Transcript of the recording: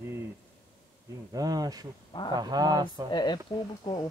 De engancho, tarrafa. É público ou